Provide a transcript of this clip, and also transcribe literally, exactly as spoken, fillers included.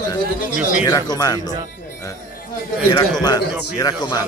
Eh. Mi raccomando, eh. Mi raccomando, mi raccomando.